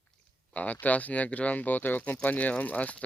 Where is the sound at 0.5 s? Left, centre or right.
Centre.